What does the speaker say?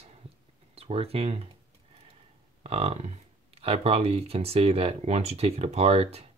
It's working. I probably can say that once you take it apart,